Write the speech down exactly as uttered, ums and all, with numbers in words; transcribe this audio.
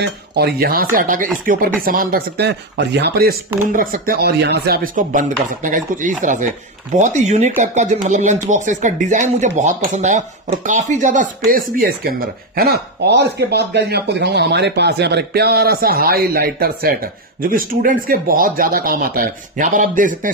हैं और यहां से हटा के इसके ऊपर भी सामान रख सकते हैं और यहां पर ये स्पून रख सकते हैं और यहां से आप इसको बंद कर सकते हैं गाइस, कुछ इस तरह से। बहुत ही यूनिक टाइप का मतलब लंच बॉक्स है। इसका डिजाइन मुझे बहुत पसंद आया और काफी ज्यादा स्पेस भी है इसके अंदर, है ना। और इसके बाद गाइस मैं आपको दिखाऊंगा हमारे पास यहाँ पर एक प्यारा सा हाईलाइटर सेट जो कि स्टूडेंट्स के बहुत ज्यादा काम आता है। यहाँ पर आप देख सकते हैं।